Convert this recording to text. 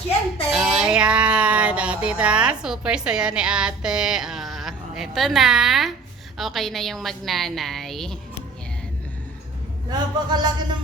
Pasyente. Oh, ayan. Oh, tita, super saya ni ate. Ah, ito na. Okay na yung magnanay. Ayan. Napakalaki ng